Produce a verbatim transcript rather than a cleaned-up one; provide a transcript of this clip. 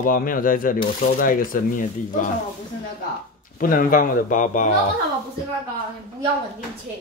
包没有在这里，我收在一个神秘的地方。为什么不是那个？不能翻我的包包。那为什么不是那个？你不要稳定器。